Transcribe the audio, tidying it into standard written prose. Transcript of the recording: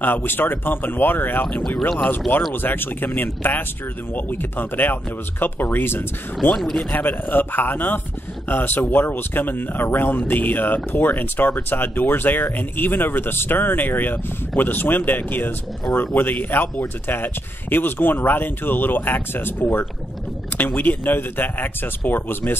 We started pumping water out, and we realized water was actually coming in faster than what we could pump it out, and there was a couple of reasons. One, we didn't have it up high enough, so water was coming around the port and starboard side doors there, and even over the stern area where the swim deck is, or where the outboard's attached, it was going right into a little access port, and we didn't know that that access port was missing.